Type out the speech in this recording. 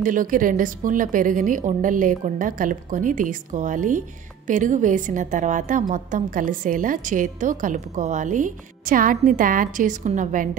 ఇందులోకి 2 స్పూన్ల పెరుగుని ఉండలు లేకుండా కలుపుకొని తీసుకోవాలి. పెరుగు వేసిన తర్వాత మొత్తం కలిసేలా చేత్తో కలుపుకోవాలి. చాట్ని తయారు చేసుకున్న వెంటనే.